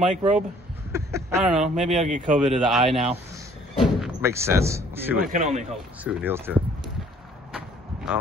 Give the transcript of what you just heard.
Microbe. I don't know. Maybe I'll get COVID of the eye now. Makes sense. We can only hope. See what Neil's doing.